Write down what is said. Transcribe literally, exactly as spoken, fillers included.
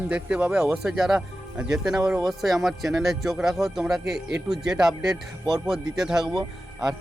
দেখতে পাবে। অবশ্যই যারা যেতে না পারবে, অবশ্যই আমার চ্যানেলে চোখ রাখো, তোমরাকে এ to Z update পরপর দিতে থাকবো। আর।